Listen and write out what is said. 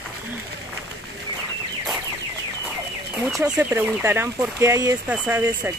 Muchos se preguntarán por qué hay estas aves aquí.